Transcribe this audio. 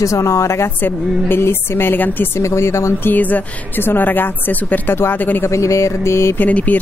Ci sono ragazze bellissime, elegantissime come Dita Von Teese, ci sono ragazze super tatuate con i capelli verdi, piene di